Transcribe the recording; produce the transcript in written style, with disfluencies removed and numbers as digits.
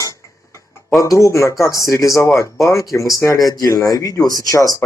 Подробно, как стерилизовать банки, мы сняли отдельное видео. Сейчас